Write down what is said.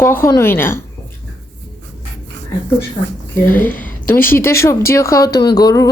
কখনোই না। এত স্বাদ খেয়ে। তুমি শীতের সবজিও খাও, তুমি গরুর।